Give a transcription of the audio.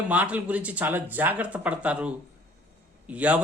మాటల గురించి చాలా జాగ్రత్త పడతారు.